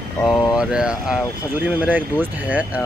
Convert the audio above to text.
और खजूरी में मेरा एक दोस्त है।